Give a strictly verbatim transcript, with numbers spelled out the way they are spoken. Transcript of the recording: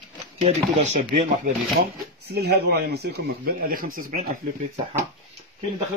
في هذه couleurs شابين، مرحبا بكم. سلل هادو راهي نوصيكم من قبل، هذه خمسة وسبعين الف le prix تاعها. كاين دخل.